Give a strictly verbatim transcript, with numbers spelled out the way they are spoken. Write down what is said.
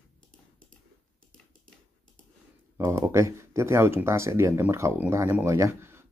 Rồi ok, tiếp theo thì chúng ta sẽ điền cái mật khẩu của chúng ta nhé mọi người nhé.